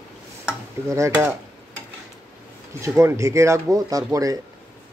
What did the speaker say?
এবার এটা কিছুক্ষণ ঢেকে রাখবো, তারপরে।